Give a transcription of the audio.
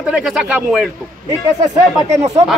Tener que sacar muerto. Y que se sepa que nosotros.